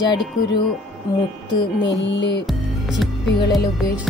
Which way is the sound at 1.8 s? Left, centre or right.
Left.